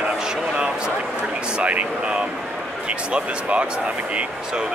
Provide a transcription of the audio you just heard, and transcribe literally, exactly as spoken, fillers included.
And I'm showing off something pretty exciting. Um, geeks love this box, and I'm a geek, so.